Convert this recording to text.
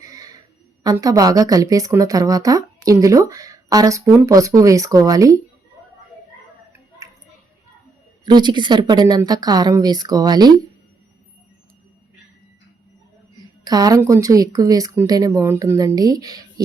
అంతా బాగా కలిపేసుకున్న తర్వాత ఇందులో అర స్పూన్ పసుపు వేసుకోవాలి. రుచికి సరిపడినంత కారం వేసుకోవాలి. కారం కొంచెం ఎక్కువ వేసుకుంటేనే బాగుంటుందండి.